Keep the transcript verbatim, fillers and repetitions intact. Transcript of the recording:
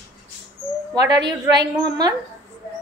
What are you drawing, Muhammad?